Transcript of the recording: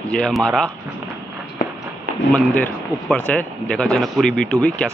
ये हमारा मंदिर ऊपर से देखा, जनकपुरी B2B कैसा।